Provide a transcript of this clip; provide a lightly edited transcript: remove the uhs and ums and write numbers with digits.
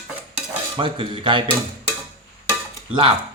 มันก็จะกลายเป็น ลาบ